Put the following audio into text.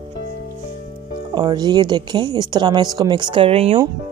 और ये देखें, इस तरह मैं इसको मिक्स कर रही हूँ।